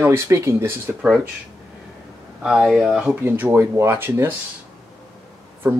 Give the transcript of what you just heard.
Generally speaking, this is the approach. I hope you enjoyed watching this. For